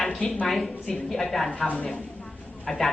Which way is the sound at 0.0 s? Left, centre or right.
Centre.